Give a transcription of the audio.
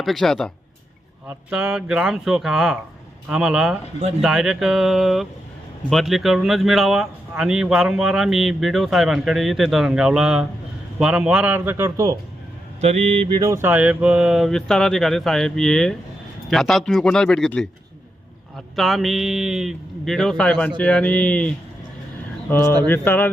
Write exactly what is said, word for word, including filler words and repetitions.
अपेक्षा आहे आता? आत्ता ग्रामसेवक हा आम्हाला डायरेक्ट बदली करूनच मिळावा आणि वारंवार आम्ही बी डी ओ साहेबांकडे इथे धरणगावला वारंवार अर्ज करतो, तरी बी डी ओ साहेब, अ, विस्ताराधिकारी साहेब हे आता तुम्ही कोणाला भेट घेतली? आत्ता आम्ही बी डी ओ साहेबांचे आणि अ, विस्तारा.